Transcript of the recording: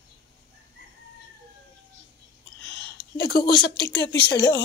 Nag-uusap din kami sa loob.